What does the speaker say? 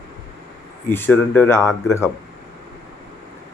ഈശ്വരന്റെ ഒരു ആഗ്രഹം.